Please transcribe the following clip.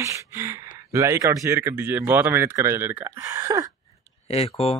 Like और share कर दीजिए, बहुत मेहनत कर रहा है लड़का। देखो।